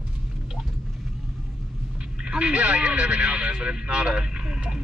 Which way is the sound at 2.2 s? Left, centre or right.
Right.